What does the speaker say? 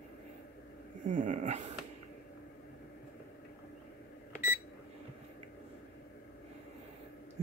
Yeah.